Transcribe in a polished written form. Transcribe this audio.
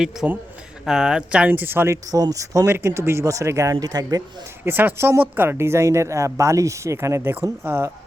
Foam, 4 ইঞ্চি solid foam, ফোমের কিন্তু 20 বছরের গ্যারান্টি থাকবে। এছাড়া চমৎকার ডিজাইনের বালিশ এখানে দেখুন।